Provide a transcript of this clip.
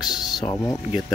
So I won't get